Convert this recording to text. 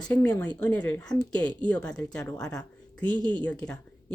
생명의 은혜를 함께 이어받을 자로 알아 귀히 여기라.